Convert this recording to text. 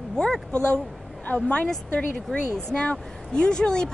Work below minus 30 degrees. Now, usually